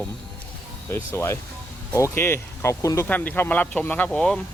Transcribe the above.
ผม สวยๆ โอเค ขอบคุณทุกท่านที่เข้ามารับชมนะครับผม